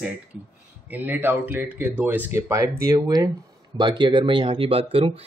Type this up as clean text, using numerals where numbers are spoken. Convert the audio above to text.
Set की। Inlet outlet के दो इसके पाइप दिए हुए हैं। बाकी अगर मैं यहाँ की बात करूँ।